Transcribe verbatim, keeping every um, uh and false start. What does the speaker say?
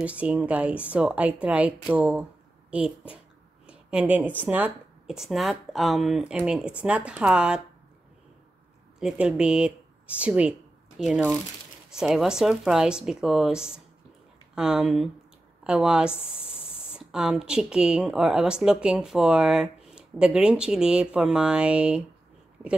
Using, guys. So I try to eat, and then it's not it's not um I mean it's not hot, little bit sweet, you know. So I was surprised because um I was um checking, or I was looking for the green chili for my, because.